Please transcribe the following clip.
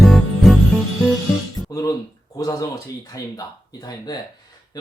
오늘은 고사성어 제2탄입니다. 2탄인데.